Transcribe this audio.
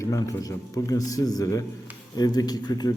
Ercüment Hoca. Bugün sizlere evdeki kötü